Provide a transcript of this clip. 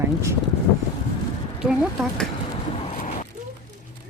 Менше. Тому так.